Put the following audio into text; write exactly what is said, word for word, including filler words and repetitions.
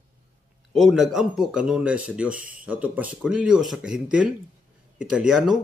O nagampo kanunay sa Dios. Sa ato pa si Cornelio usa ka Hentil, Italiano.